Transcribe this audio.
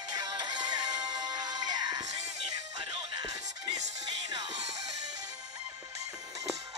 승리는 바로 나 스피스피너.